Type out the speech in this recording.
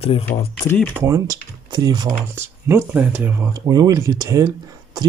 volt, 3.3 volt, not 90 volt. We will get here.